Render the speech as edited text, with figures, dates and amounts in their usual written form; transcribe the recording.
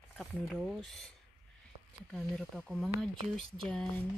Cup noodles. Tsaka meron pa ako mga juice dyan.